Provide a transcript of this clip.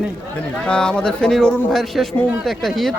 আমাদের ফেনীর অরুণ ভাইয়ের শেষ মুহূর্তে একটা হিট।